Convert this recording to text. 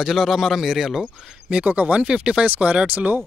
గాజులరామారం ఏరియాలో మీకు ఒక 155 స్క్వేర్ యార్డ్స్లో